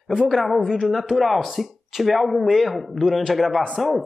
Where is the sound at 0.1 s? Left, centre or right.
Centre.